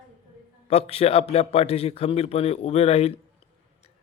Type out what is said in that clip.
पक्ष आपल्या पाठीशी खंबीरपणे उभे राहील.